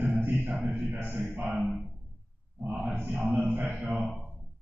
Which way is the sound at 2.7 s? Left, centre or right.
Right.